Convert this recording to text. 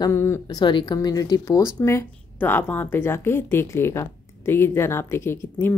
Sorry community post में, तो आप वहाँ पे जाके देख लीजिएगा। तो ये जनाब देखिए कितनी।